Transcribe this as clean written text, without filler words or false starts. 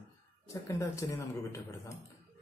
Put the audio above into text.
ചെക്കന്റെ അച്ഛനെയും നമുക്ക് കുറ്റപ്പെടുത്താം.